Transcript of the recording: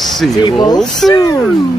See you all soon.